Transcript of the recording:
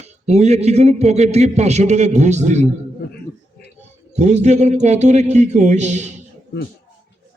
মুই কি কোনো পকেট থেকে 500 টাকা ঘুষ দিল। ঘুষ দিয়ে এখন কত রে কি কইস?